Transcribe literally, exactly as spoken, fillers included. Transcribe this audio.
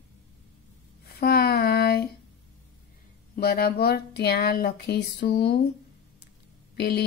Five, બરાબર? ત્યાં લખીશું પેલી.